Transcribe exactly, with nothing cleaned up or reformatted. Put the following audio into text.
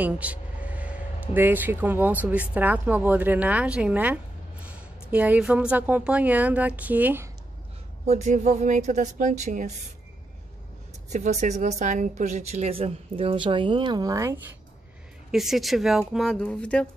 Desde que com bom substrato, uma boa drenagem, né? E aí vamos acompanhando aqui o desenvolvimento das plantinhas. Se vocês gostarem, por gentileza, dê um joinha, um like. E se tiver alguma dúvida,